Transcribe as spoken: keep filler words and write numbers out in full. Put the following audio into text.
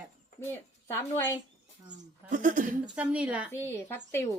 มีสามหน่วย กินซ้ำนี่ละ ซี่ผักติ๋ว